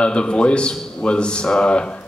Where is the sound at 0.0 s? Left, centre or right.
Centre.